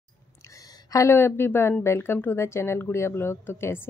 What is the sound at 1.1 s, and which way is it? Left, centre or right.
A woman's voice, left.